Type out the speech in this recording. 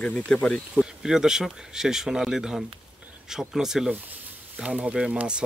নিতে পারি। প্রিয় দর্শক, সেই সোনালি ধান, স্বপ্ন ছিল ধান হবে, মাছ।